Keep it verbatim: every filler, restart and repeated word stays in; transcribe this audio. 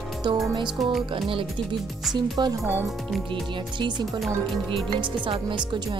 तो मैं इसको करने लगी थी with simple home ingredient, three simple home ingredients के साथ मैं इसको जो है।